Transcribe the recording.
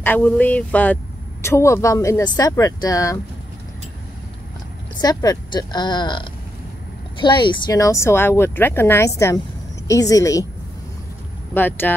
I will leave two of them in a separate place, you know, so I would recognize them easily. But